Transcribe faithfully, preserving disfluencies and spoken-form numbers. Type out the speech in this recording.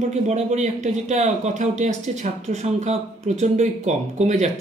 সম্পর্কে বরাবরই একটা যেটা কথা উঠে আসছে, ছাত্র সংখ্যা প্রচণ্ডই কম, কমে যাচ্ছে।